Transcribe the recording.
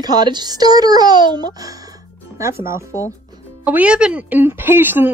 Cottage Starter Home! That's a mouthful. We have been impatient.